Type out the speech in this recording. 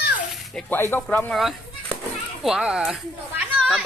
Để quay gốc rong rồi. Wow.